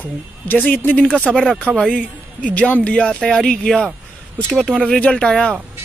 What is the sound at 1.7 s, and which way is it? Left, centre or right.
Speech, centre.